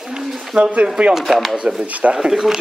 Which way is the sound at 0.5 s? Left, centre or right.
Right.